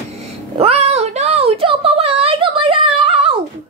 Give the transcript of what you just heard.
Oh no! Don't put my leg up like that! No!